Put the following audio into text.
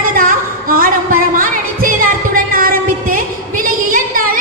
ஆடம்பரமான நிச்சயதார்த்துடன் ஆரம்பித்து விலை உயர்ந்த.